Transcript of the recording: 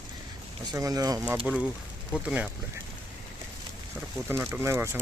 వర్షం కొంచెం మబ్బులు పోతున్నాయి అప్పుడే. సరే పోతున్నట్టున్నాయి వర్షం.